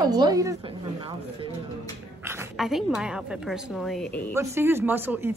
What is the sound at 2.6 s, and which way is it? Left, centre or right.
A woman's voice, centre.